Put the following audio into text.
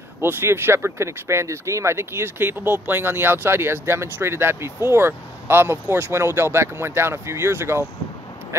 We'll see if Shepard can expand his game. I think he is capable of playing on the outside. He has demonstrated that before, of course, when Odell Beckham went down a few years ago.